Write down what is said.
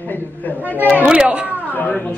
无聊。